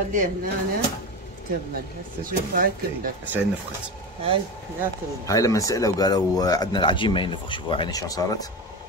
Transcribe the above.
خليها هنا تكمل. هسه شوف هاي كملت. هسه نفخت. هاي هناك. هاي لما سألوا قالوا عندنا العجين ما ينفخ، شوفوا عيني شلون صارت.